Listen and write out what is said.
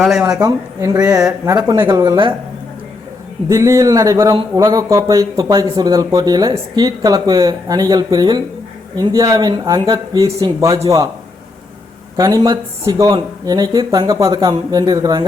காலை வணக்கம். இன்றைய நடப்பு நிகழ்வுகளில் தில்லியில் நடைபெறும் உலகக்கோப்பை துப்பாக்கி சுடுதல் போட்டியில் ஸ்கீட் கலப்பு அணிகள் பிரிவில் இந்தியாவின் அங்கத் வீர் சிங் பாஜ்வா, கனிமத் சிகோன் இணைக்கு தங்கப்பதக்கம் வென்றிருக்கிறாங்க.